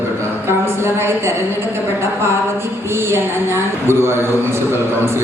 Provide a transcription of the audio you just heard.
കൗൺസിലറായി തെരഞ്ഞെടുക്കപ്പെട്ട പാർവതി പി എന്ന ഞാൻ ഗുരുവായൂർ മുനിസിപ്പൽ കൗൺസിൽ.